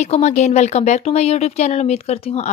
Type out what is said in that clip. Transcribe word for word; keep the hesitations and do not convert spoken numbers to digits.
Again welcome back to my YouTube channel। उम्मीद करती हूँ।